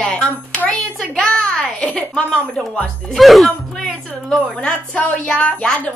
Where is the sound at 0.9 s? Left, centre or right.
Centre.